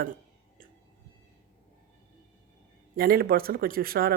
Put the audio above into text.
எண்ணெயில் போட சொல்ல கொஞ்சம் உஷாராக.